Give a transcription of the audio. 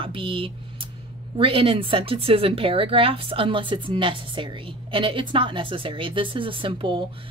Be written in sentences and paragraphs unless it's necessary. And it's not necessary. This is a simple